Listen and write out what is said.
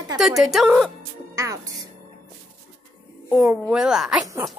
Dun, dun, dun. Out. Or will I?